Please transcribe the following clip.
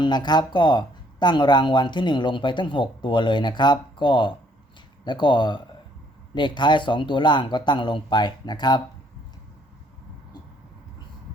นะครับ ก็ตั้งรางวัลที่ 1 ลงไปทั้ง 6 ตัวเลยนะครับ ก็ แล้วก็ เลขท้าย 2 ตัวล่างก็ตั้งลงไปนะครับ